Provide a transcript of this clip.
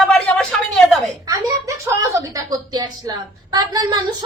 বাড়ি আমার স্বামী নিয়ে যাবে। আমি আপনাকে সহযোগিতা করতে আসলাম, আপনার মানুষ।